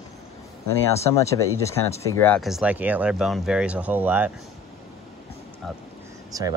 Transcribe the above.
Anyhow, so much of it you just kind of have to figure out because like antler bone varies a whole lot. Oh, sorry about